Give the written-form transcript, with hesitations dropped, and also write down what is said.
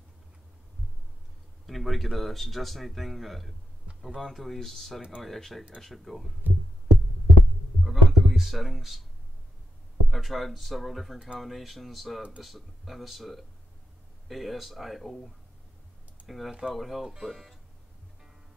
Anybody could suggest anything? I've gone through these settings. Oh, yeah, actually, I should go. I've gone through these settings. I've tried several different combinations. This ASIO thing that I thought would help, but.